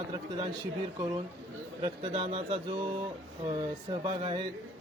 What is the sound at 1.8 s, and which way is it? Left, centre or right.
A man's voice, right.